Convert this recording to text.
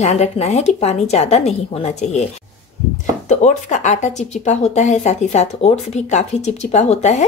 ध्यान रखना है कि पानी ज़्यादा नहीं होना चाहिए। तो ओट्स का आटा चिपचिपा होता है, साथ ही साथ ओट्स भी काफ़ी चिपचिपा होता है।